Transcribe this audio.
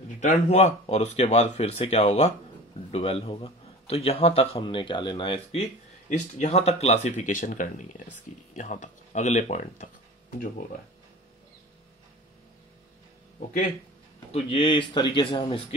Return हुआ और उसके बाद फिर से क्या होगा, डुवेल होगा। तो यहां तक हमने क्या लेना है इसकी, इस यहां तक क्लासिफिकेशन करनी है इसकी, यहां तक अगले पॉइंट तक जो हो रहा है। ओके, तो ये इस तरीके से हम इसकी।